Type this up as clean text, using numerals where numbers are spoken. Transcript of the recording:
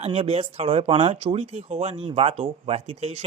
અન્ય બે સ્થળોએ પણ ચોરી થઈ હોવાની વાતો વહેતી થઈ છે.